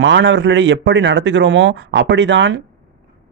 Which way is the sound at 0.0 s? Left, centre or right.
Right.